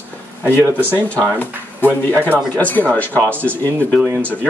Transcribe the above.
And yet at the same time, when the economic espionage cost is in the billions of